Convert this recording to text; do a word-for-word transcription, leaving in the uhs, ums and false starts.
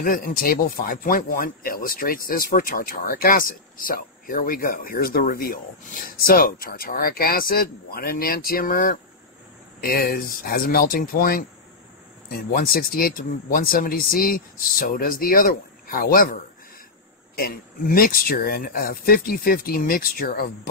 In table five point one illustrates this for tartaric acid. So here we go. Here's the reveal. So tartaric acid, one enantiomer is has a melting point in one sixty-eight to one seventy C. So does the other one. However, in mixture, in a fifty fifty mixture of